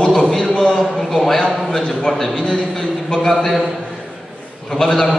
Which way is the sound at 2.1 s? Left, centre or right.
Centre.